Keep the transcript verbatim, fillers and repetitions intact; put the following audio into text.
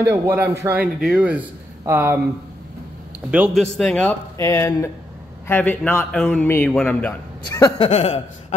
What I'm trying to do is um, build this thing up and have it not own me when I'm done.